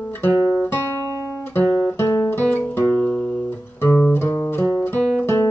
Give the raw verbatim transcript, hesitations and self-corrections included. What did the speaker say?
(no speech)